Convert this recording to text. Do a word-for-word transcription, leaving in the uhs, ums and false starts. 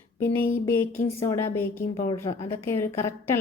പിന്നെ ഈ baking soda, baking powder അതൊക്കെ ഒരു കറക്റ്റ്.